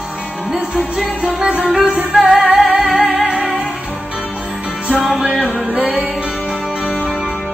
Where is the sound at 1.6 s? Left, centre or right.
Centre.